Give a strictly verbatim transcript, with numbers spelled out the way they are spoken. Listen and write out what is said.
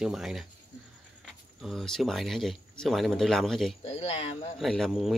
Xíu mại nè. Ờ, xíu mại nè hả chị? Xíu mại này mình tự làm luôn hả chị? Tự làm á. Cái này là nguyên.